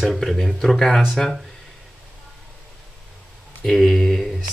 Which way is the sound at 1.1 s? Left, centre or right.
Centre.